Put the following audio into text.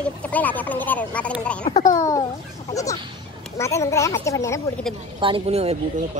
चप्पलें लाते अपने नंगे पैर माता दे मंदिर आए ना। माता दे मंदिर आया, हत्थ च फड़ने ना बूट, किते पानी पुनी होए बूट।